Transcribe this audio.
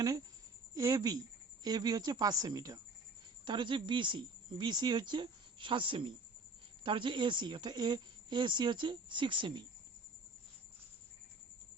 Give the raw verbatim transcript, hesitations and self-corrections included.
A B A B হচ্ছে পাঁচ সেমিটা, তার হচ্ছে বিসি, বিসি হচ্ছে সাত সেমি, তার হচ্ছে এসি অর্থাৎ এ এসি হচ্ছে সিক্স সেমি।